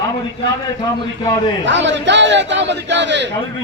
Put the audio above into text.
தாமதிக்காதே, தாமதிக்காதே. தாமதிக்காதே, தாமதிக்காதே. கல்வி.